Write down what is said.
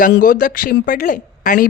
गंगोदक शिंपडले आणि.